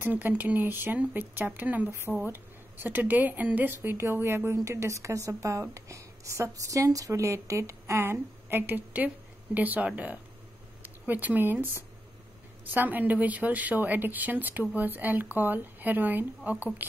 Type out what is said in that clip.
In continuation with chapter number 4. So today in this video we are going to discuss about substance related and addictive disorder, which means some individuals show addictions towards alcohol, heroin or cocaine.